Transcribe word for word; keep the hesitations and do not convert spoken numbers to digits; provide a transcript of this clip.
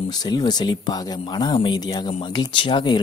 செல்வ செழிப்பாக, மன அமைதியாக, மகிழ்ச்சியாக.